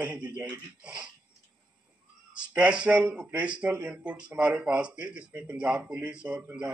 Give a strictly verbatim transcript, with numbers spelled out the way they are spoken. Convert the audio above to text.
नहीं दी जाएगी। Special operational inputs हमारे पास थे, जिसमें पंजाब पुलिस और पंजाब।